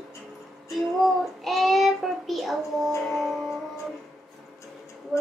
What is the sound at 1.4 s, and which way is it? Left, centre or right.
Child singing, centre.